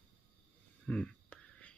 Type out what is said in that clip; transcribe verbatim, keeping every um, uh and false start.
Hmm.